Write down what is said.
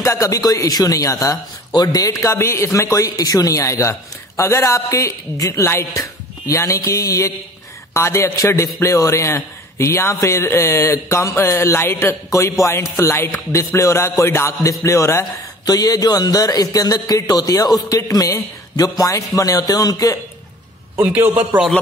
का कभी कोई इश्यू नहीं आता और डेट का भी इसमें कोई इश्यू नहीं आएगा। अगर आपकी लाइट यानी कि ये आधे अक्षर डिस्प्ले हो रहे हैं या फिर कम लाइट, कोई points light display हो रहा है, कोई डार्क डिस्प्ले हो रहा है, तो ये जो अंदर इसके अंदर किट होती है उस किट में जो पॉइंट्स बने होते हैं उनके ऊपर प्रॉब्लम।